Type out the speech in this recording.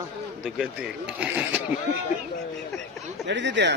ದುಗ್ಗತ್ತಿ. ನಡೀತಿದ್ಯಾ?